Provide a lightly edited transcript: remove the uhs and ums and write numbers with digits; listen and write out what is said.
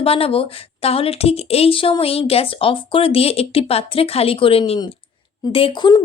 বানাবো, তাহলে ঠিক এই সময়ই গ্যাস অফ করে দিয়ে একটি পাত্রে খালি করে নিন। দেখুন।